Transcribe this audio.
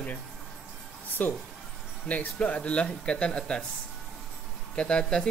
So, next pula adalah ikatan atas. Ikatan atas ni.